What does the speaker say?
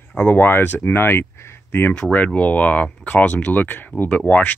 Otherwise, at night, the infrared will cause them to look a little bit washed.